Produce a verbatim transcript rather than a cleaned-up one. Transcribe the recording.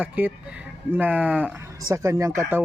Sakit na sa kanyang katawan.